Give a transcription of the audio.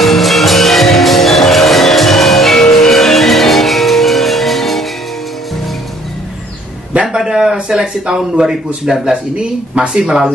Dan pada seleksi tahun 2019 ini masih melalui